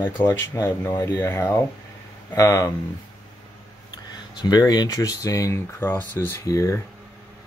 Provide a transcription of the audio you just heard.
My collection. I have no idea how. Some very interesting crosses here.